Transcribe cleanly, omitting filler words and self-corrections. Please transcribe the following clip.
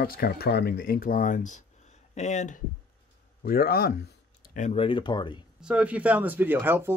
It's kind of priming the ink lines, and we are on and ready to party. So if you found this video helpful,